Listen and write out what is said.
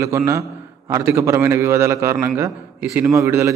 నెలకొన్న ఆర్థికపరమైన వివాదాల కారణంగా ఈ సినిమా విడుదల.